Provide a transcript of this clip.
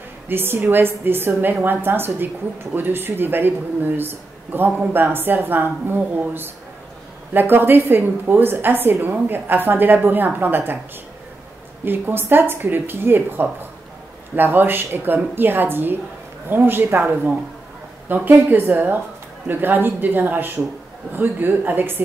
Les silhouettes des sommets lointains se découpent au-dessus des vallées brumeuses. Grand Combin, Cervin, Mont-Rose. La cordée fait une pause assez longue afin d'élaborer un plan d'attaque. Il constate que le pilier est propre. La roche est comme irradiée, rongée par le vent. Dans quelques heures, le granit deviendra chaud, rugueux avec ses